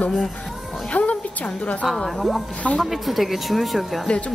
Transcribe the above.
너무 형광빛이 안 돌아서. 아, 형광빛. 형광빛이 되게 중요시여겨야. 네, 좀.